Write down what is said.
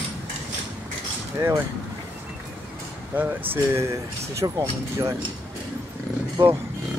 Eh ouais. C'est choquant, je dirais. Bon.